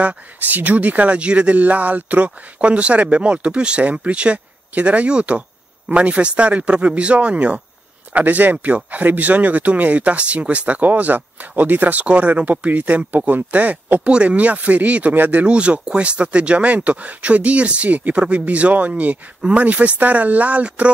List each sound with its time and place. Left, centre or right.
0.0 s speech: right
15.4 s speech: right